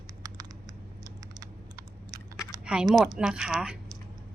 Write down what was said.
หายหมดนะคะ